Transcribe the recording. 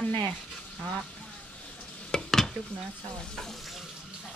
Nè, đó. Chút nữa sôi.